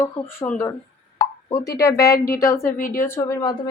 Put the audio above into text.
খুব সুন্দর। প্রতিটা ব্যাগ ডিটেলসে ভিডিও ছবির মাধ্যমে।